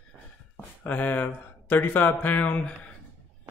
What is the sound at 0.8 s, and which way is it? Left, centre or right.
Speech, left.